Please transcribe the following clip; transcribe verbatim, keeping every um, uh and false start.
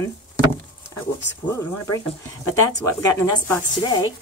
Uh, oops, whoa, I don't want to break them. But that's what we got in the nest box today.